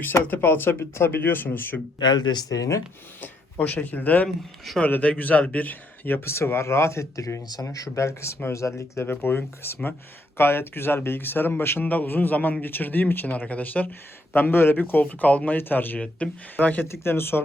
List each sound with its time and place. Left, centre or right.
0.0 s speech: left
3.2 s a man's voice: left
6.1 s speech: left
8.5 s speech: left
9.0 s speech: left
11.8 s a man's voice: left
13.3 s a man's voice: left
14.3 s speech: left
15.0 s a man's voice: left
16.0 s a man's voice: left
16.8 s speech: left